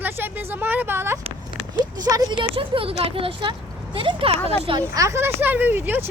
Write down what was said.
Arkadaşlar, hepinize merhabalar. Hiç dışarıda video çekmiyorduk arkadaşlar. Dedim ki arkadaşlar bir video.